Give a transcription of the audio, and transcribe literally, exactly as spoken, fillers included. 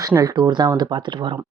Tour தான் வந்து பார்த்துட்டு வரோம்.